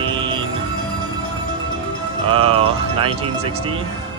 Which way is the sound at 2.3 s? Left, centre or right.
Centre.